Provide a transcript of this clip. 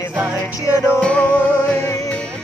Dài chia đôi.